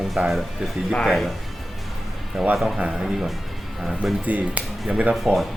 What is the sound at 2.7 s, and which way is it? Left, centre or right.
Speech, centre.